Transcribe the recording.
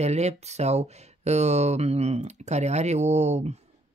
Înțelept sau care are o